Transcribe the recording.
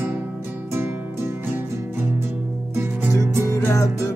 To put out the